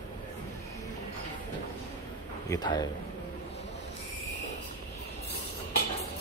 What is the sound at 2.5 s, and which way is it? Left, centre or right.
Speech, centre.